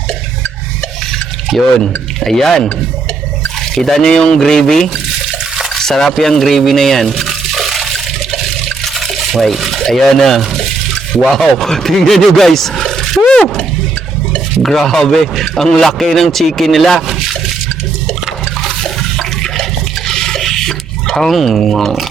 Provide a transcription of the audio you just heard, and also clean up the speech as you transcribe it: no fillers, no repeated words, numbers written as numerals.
Yun. Ayan. Kita nyo yung gravy? Sarap yung gravy na yan. Wait. Ayan na. Wow. Tingnan nyo, guys. Woo! Grabe. Ang laki ng chicken nila.